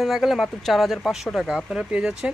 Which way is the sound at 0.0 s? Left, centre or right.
Centre.